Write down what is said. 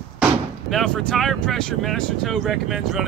Now for tire pressure, MasterTow recommends running